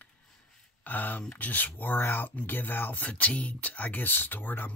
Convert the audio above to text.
Just wore out and give out, fatigued, I guess is the word I'm